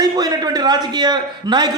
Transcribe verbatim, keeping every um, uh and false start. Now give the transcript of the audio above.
అయిపోయినటువంటి రాజకీయ నాయకులు.